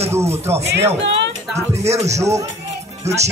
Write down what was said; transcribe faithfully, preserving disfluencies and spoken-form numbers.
Do troféu do primeiro jogo do time.